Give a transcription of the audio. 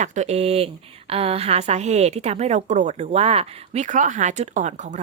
ตัวเองหาสาเหตุที่ทำให้เราโกรธหรือว่าวิเคราะห์หาจุดอ่อนของเรา